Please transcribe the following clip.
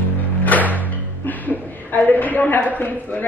I literally don't have a clean spoon.